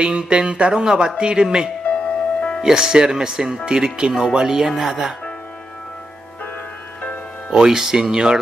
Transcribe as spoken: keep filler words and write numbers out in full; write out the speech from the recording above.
Intentaron abatirme y hacerme sentir que no valía nada. Hoy, Señor,